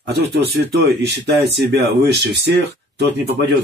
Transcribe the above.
А тот, кто святой и считает себя выше всех, тот не попадет.